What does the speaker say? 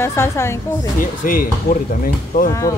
La salsa en curry. Sí, sí, en curry también, todo en curry.